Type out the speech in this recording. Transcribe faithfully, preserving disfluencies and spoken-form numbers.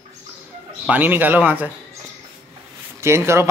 पानी निकालो वहाँ से, चेंज करो।